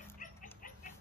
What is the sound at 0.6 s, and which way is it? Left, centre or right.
Rodents, left.